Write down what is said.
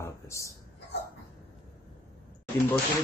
হাফেজ। 3 বছরের।